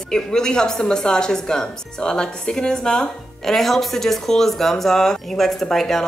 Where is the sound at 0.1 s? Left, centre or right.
Centre.